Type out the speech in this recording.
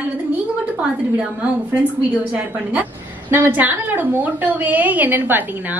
வந்து நீங்க மட்டும் பார்த்துட்டு விடாம உங்க ஃப்ரெண்ட்ஸ்க்கு வீடியோ ஷேர் பண்ணுங்க. நம்ம சேனலோட மோட்டோவே என்னன்னு பாத்தீங்கன்னா,